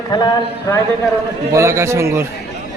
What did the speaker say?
বলাকা সংঘর।